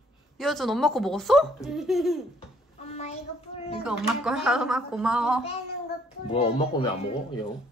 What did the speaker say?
이하준 엄마 거 먹었어? 엄마 이거 풀러. 이거 엄마 거야. 엄마 고마워. 빼는 거 풀러. 뭐야, 엄마 거 왜 안 먹어? 얘?